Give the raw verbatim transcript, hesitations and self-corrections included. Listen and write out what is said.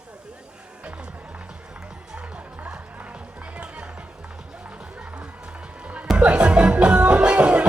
పైస కట్నం.